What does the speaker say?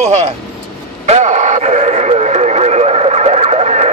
Aloha. Yeah, you got a good one.